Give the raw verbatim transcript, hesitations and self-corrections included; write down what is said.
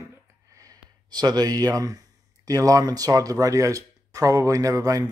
So the, um, the alignment side of the radio's probably never been